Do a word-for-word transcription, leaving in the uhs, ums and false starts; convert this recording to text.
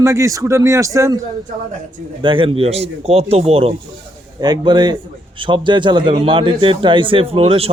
নাকি স্কুটার নিয়ে আসছেন? দেখেন ভিউয়ার্স, কত বড়, একবারে সব জায়গায় চালাতে পারবেন, মাটিতে, টাইসে, ফ্লোরে।